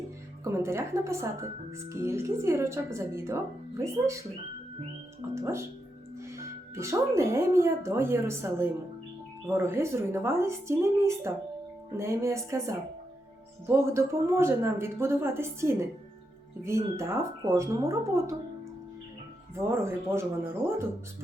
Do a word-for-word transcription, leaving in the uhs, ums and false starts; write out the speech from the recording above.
В коментарях написати, скільки зірочок за відео ви знайшли. Отож, пішов Неемія до Єрусалиму. Вороги зруйнували стіни міста. Неемія сказав: Бог допоможе нам відбудувати стіни. Він дав кожному роботу. Вороги Божого народу.